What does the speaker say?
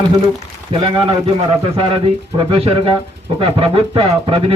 తెలంగాణ ఉద్యమ రథసారథి, ప్రొఫెసర్గా ఒక ప్రభుత్వ ప్రతినిధి.